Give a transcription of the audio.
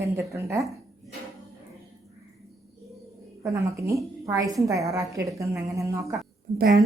വെന്തിട്ടുണ്ട്. അപ്പോൾ നമുക്കിനി പായസം തയ്യാറാക്കിയെടുക്കുന്നത് എങ്ങനെയെന്ന് നോക്കാം. പാൻ.